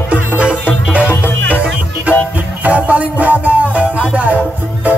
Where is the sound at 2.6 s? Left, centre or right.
Right.